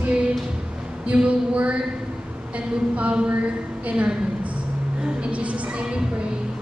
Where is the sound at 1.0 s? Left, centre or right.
Right.